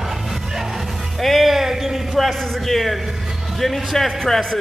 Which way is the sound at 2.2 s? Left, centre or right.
Centre.